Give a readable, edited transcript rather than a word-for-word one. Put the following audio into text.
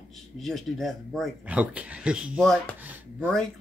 You just didn't have the brake lights. Okay. But brake